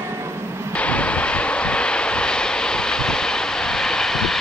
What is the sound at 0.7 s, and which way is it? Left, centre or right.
Vehicle, left.